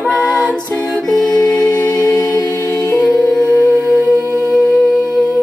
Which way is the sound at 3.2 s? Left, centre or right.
Centre.